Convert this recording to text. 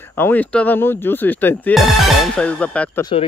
ಅವ ಇಷ್ಟ ಅದಾನು, ಜ್ಯೂಸ್ ಇಷ್ಟ ಐತಿ. ಅವ್ನ ಸೈಜ್ದ ಪ್ಯಾಕ್ ತರ್ಸೋರಿ.